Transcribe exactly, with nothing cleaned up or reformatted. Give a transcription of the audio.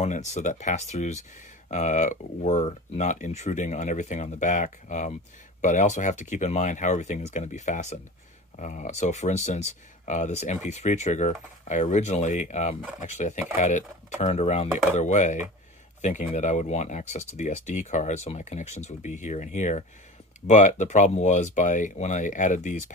So that pass-throughs uh, were not intruding on everything on the back. Um, but I also have to keep in mind how everything is gonna be fastened. Uh, so for instance, uh, this M P three trigger, I originally, um, actually I think had it turned around the other way, thinking that I would want access to the S D card, so my connections would be here and here. But the problem was by when I added these